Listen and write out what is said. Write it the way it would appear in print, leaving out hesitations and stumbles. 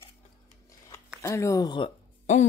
Alors, on